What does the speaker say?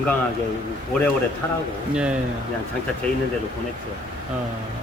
건강하게 오래오래 타라고 예. 그냥 장착돼 있는 대로 보냈죠.